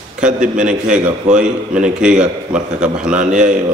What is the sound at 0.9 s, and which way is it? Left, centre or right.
A man's voice, centre.